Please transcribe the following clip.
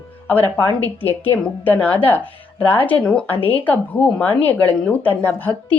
ಅವರ ಪಾಂಡಿತ್ಯಕ್ಕೆ ಮುಗ್ಧನಾದ ರಾಜನು ಅನೇಕ ಭೂಮಾನ್ಯಗಳನ್ನು ತನ್ನ ಭಕ್ತಿ.